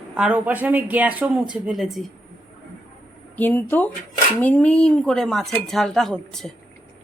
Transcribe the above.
আর ওপাশে আমি গ্যাসও মুছে ফেলেছি, কিন্তু মিনমিন করে মাছের ঝালটা হচ্ছে।